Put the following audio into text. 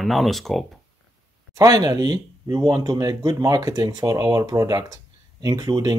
nanoscope. Finally, we want to make good marketing for our product, including